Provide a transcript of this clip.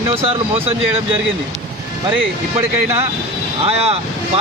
ఎన్నోసార్లు మోసం చేయడం జరిగింది. మరి ఇప్పటికైనా ఆయా